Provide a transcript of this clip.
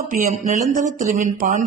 தொல்காப்பியம் நிலந்தரு திருவின்.